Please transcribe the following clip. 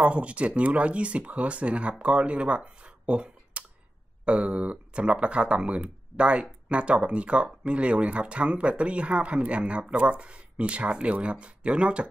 6.7 นิ้ว 120 เฮิร์ตซ์เลยนะครับ ก็เรียกได้ว่า โอ้ สำหรับราคาต่ำหมื่นได้หน้าจอแบบนี้ก็ไม่เลวเลยนะครับ ทั้งแบตเตอรี่ 5,000 มิลลิแอมป์นะครับ แล้วก็มีชาร์จเร็วนะครับ เดี๋ยวนอกจาก